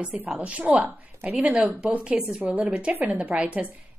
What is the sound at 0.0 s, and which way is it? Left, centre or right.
Speech, right.